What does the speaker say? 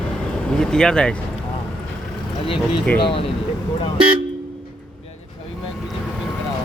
બીજી તૈયાર થાય છે. હજી એક બીજી છોડાવવાની છે. 2026માં એક બીજી બુકિંગ કરાવવાની.